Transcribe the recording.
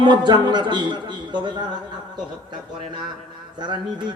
উম্মত জান্নাতি, তবে তারা আত্মহত্যা করে না, যারা নিজেই।